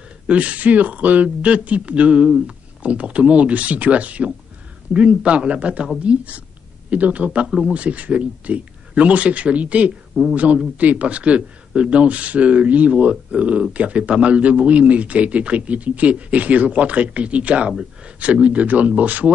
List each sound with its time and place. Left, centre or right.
0.3 s a woman's voice: right
7.4 s speech: centre
7.7 s a woman's voice: right